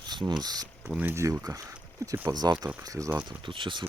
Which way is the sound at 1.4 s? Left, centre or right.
Right.